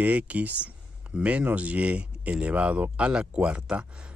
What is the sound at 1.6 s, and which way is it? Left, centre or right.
Speech, right.